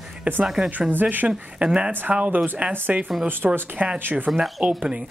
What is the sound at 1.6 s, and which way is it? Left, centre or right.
Speech, right.